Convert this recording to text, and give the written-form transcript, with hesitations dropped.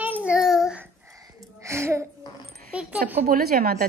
Hello. सबको बोलो जय माता।